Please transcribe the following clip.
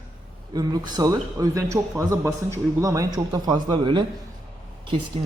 Ömrü kısalır. O yüzden çok fazla basınç uygulamayın. Çok da fazla böyle keskin.